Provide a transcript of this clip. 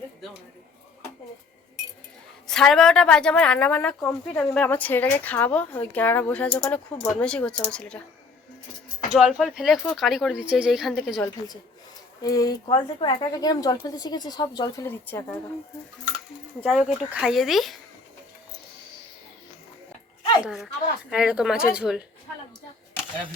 12:30 বাজে, আমার রান্না বান্না কমপ্লিট। আমি এবার আমার ছেলেটাকে খাওয়াবো। ওই গাঁড়া বসে আছে ওখানে, খুব বদমাশি করছে আমার ছেলেটা। জল ফল ফেলে খুব কাঁড়ি করে দিচ্ছে। এই যে এইখান থেকে জল ফেলছে, এই কল থেকে একা একা কিরম জল ফেলতে শিখেছে, সব জল ফেলে দিচ্ছে একা একা। যাই হোক, একটু খাইয়ে দিই। দাঁড়া। আর এরকম মাছের ঝোল।